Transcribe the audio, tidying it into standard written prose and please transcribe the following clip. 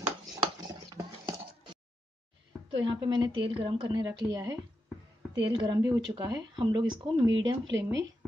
तो यहाँ पे मैंने तेल गरम करने रख लिया है। तेल गरम भी हो चुका है। हम लोग इसको मीडियम फ्लेम में